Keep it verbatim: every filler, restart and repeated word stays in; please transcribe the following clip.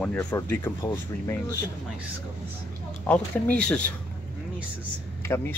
One year for decomposed remains. Look at the mice skulls. Oh, look at the Mises. Mises. Got Mises.